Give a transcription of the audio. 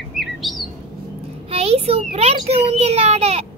High, சூப்பரா இருக்கு ஊஞ்சல் ஆட.